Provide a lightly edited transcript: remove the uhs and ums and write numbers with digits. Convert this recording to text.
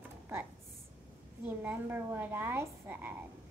But remember what I said.